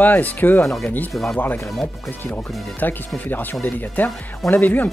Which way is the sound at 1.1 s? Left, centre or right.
Centre.